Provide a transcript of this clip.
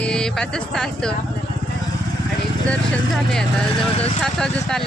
5च तास आणि दर्शन झाले आता जवळजवळ 7 वाजत आले.